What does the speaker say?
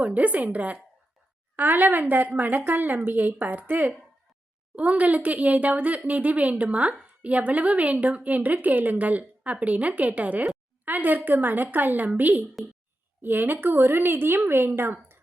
கொண்டு சென்றார். ஆளவந்தார் மணக்கால் நம்பியை பார்த்து, உங்களுக்கு ஏதாவது நிதி வேண்டுமா? எவ்வளவு வேண்டும் என்று கேளுங்கள் அப்படின்னு கேட்டாரு. அதற்கு மணக்கால் நம்பி, எனக்கு ஒரு நிதியும் வேண்டாம்.